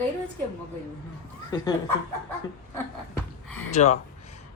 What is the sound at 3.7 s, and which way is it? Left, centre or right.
Speech, centre.